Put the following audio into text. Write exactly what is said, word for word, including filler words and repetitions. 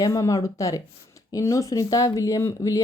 ಮಾಡುತ್ತಾರೆ. ಇನ್ನು ಸುನೀತಾ ವಿಲಿಯಮ್.